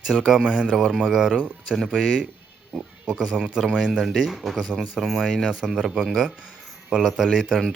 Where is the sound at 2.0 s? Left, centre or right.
Centre.